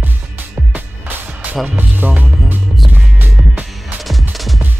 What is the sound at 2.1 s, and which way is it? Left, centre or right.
Music, right.